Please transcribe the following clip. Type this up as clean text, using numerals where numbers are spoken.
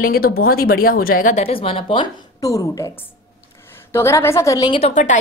लेंगे तो बहुत ही बढ़िया हो जाएगा, that is 1/2 root x। तो अगर आप ऐसा कर लेंगे तो आपका टाइप।